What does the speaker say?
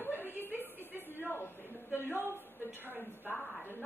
Is this love? The love that turns bad, and